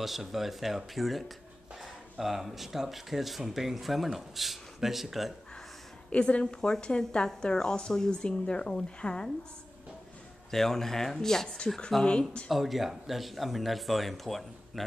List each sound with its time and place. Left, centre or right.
0.0 s speech: centre
6.0 s speech: left
10.5 s speech: centre
12.0 s speech: left
12.4 s speech: centre